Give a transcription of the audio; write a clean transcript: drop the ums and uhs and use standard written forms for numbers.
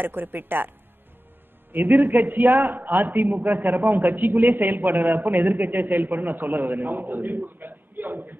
குறிப்பிட்டார். எதிர்கட்சியா அதிமுக சிறப்பா அவங்க கட்சிக்குள்ளேயே செயல்படுறப்ப எதிர்கட்சியா செயல்படும் நான் சொல்ல.